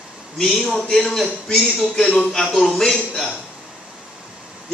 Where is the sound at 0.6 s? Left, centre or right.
Centre.